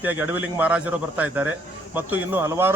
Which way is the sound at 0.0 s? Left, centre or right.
Centre.